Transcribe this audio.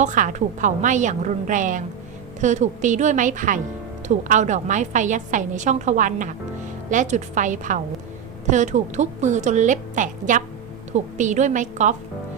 ขาถูกเผาไหม้อย่างรุนแรง เธอถูกตีด้วยไม้ไผ่ ถูกเอาดอกไม้ไฟยัดใส่ในช่องทวารหนัก และจุดไฟเผา เธอถูกทุบมือจนเล็บแตกยับ ถูกตีด้วยไม้กอล์ฟ